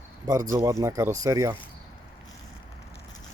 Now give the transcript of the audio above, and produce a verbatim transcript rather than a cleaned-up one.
Bardzo ładna karoseria.